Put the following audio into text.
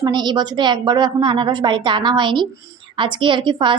মানে এবছরে একবারও এখনও আনারস বাড়িতে আনা হয়নি, আজকেই আর কি ফার্স্ট।